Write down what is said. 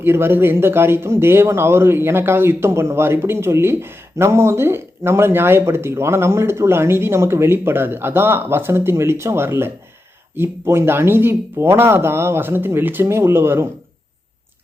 வருகிற எந்த காரியத்தும் தேவன் அவர் எனக்காக யுத்தம் பண்ணுவார் இப்படின்னு சொல்லி நம்ம வந்து நம்மளை நியாயப்படுத்திக்கிடுவோம். ஆனால் நம்மளிடத்தில் உள்ள அநீதி நமக்கு வெளிப்படாது. அதான் வசனத்தின் வெளிச்சம் வரல. இப்போ இந்த அநீதி போனாதான் வசனத்தின் வெளிச்சமே உள்ளே வரும்.